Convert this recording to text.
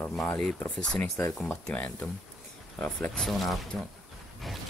Normali, professionista del combattimento. Allora flexo un attimo.